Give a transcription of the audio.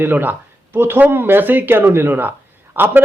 নিল না, প্রথম ম্যাচেই কেন নিল না? আপনারা।